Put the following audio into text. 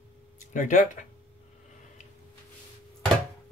Like that.